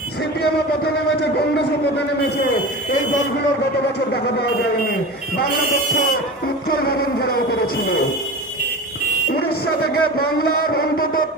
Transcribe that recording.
সিপিএমও পথে নেমেছে, কংগ্রেসও পথে নেমেছে। এই দলগুলোর গত বছর দেখা পাওয়া যায়নি। বাংলা পক্ষ উৎকল ভবন ঘেরাও করেছিল। উড়িষ্যা থেকে বাংলার অন্তত।